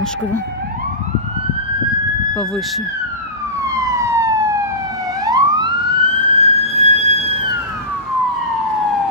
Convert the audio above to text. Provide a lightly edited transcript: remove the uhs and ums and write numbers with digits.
Немножко повыше.